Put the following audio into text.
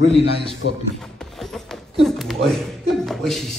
Really nice puppy. Good boy. Good boy. She's.